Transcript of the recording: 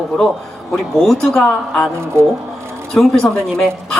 곡으로 우리 모두가 아는 곡 조용필 선배님의.